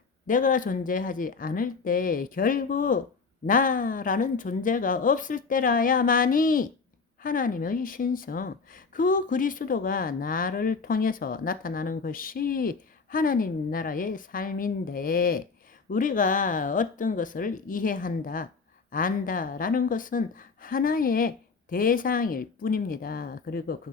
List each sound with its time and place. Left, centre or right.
0.3 s speech: left